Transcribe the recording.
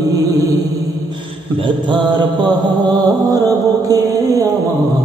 ব্যথার পাহাড় বুকে আমার।